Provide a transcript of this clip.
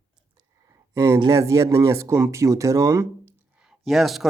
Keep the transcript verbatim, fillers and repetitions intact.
Для з'єднання з комп'ютером. Я.